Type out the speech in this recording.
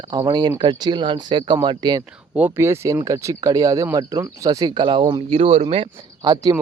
அவனை என் கட்சியில் நான் சேர்க்க மாட்டேன். ஓபிஎஸ் என் கட்சி கிடையாது மற்றும் சசிகலாவும் இருவருமே அதிமுக.